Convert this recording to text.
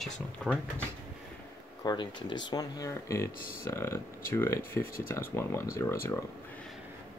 Is not correct. According to this one here, it's 2850 times 1100.